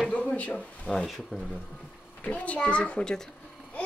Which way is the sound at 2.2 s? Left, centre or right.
Left.